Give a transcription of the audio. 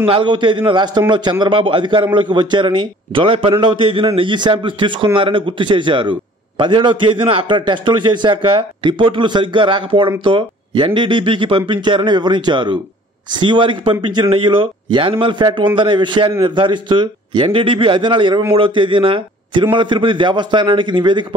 4వ తేదీన రాష్ట్రంలో చంద్రబాబు అధికారంలోకి వచ్చారని, జూలై 12వ తేదీన నెయ్యి శాంపిల్స్ తీసుకున్నారని గుర్తు చేశారు. 17వ తేదీన అక్కడ టెస్టులు చేశాక రిపోర్టులు సరిగ్గా రాకపోవడంతో ఎన్డీడీబీకి పంపించారని వివరించారు. శ్రీవారికి పంపించిన నెయ్యిలో యానిమల్ ఫ్యాట్ ఉందనే విషయాన్ని నిర్ధారిస్తూ ఎన్డీడీబీ అదే నెల 23వ తేదీన తిరుమల తిరుపతి దేవస్థానానికి నివేదిక.